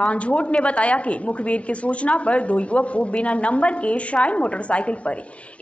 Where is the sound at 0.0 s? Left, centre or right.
Left.